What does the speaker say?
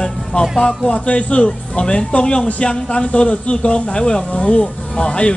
哦，包括这一次我们动用相当多的志工来为我们服务，哦，还有。